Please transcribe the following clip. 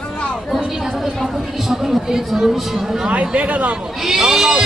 Committee দাদাদের পক্ষ থেকে সকল ভক্তের চরণ সেবা। দেখে দাও।